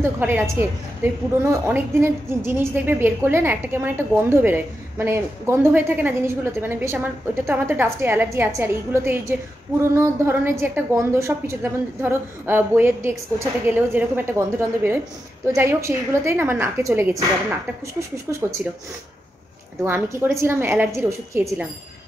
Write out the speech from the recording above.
তো ঘরের আজকে তো এই পুরোনো অনেক দিনের জিনিস দেখবে বের করলে না একটা কেমন একটা গন্ধ বেরোয়, মানে গন্ধ হয়ে থাকে না জিনিসগুলোতে, মানে বেশ আমার ওইটা তো আমার তো ডাস্টে অ্যালার্জি আছে, আর এইগুলোতে এই যে পুরোনো ধরনের যে একটা গন্ধ সব কিছু, যেমন ধরো বইয়ের ডেস্ক গোছাতে গেলেও যেরকম একটা গন্ধ টন্ধ বেরোয়, তো যাই হোক সেইগুলোতেই না আমার নাকে চলে গেছিলো, আমার নাকটা খুসখুস খুসখুস করছিলো। তো আমি কী করেছিলাম, অ্যালার্জির ওষুধ খেয়েছিলাম।